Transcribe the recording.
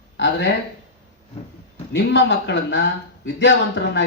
ಆದರೆ ನಿಮ್ಮ ಮಕ್ಕಳನ್ನ ವಿದ್ಯಾವಂತರನ್ನಾಗಿ.